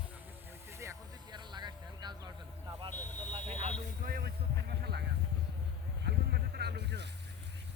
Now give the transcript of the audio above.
আমি বলছি যে এখন তুই পেয়ারা লাগাস না, গাছ বাড়বে না। না, বাড়বে না, তোর লাগাই। আলু উঠে ওই 24 মাসে লাগা, ফাল্গুন মাসে তোর আলু উঠে যাচ্ছে।